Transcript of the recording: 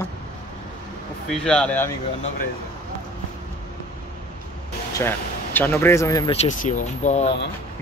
Ufficiale, amico, hanno preso. Cioè, ci hanno preso mi sembra eccessivo, un po' No?